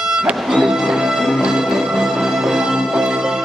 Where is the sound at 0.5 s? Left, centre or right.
Centre.